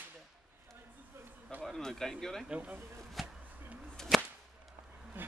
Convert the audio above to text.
Der røg der noget gren, gjorde det ikke? Jo.